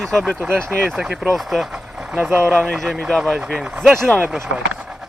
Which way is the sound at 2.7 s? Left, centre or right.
Centre.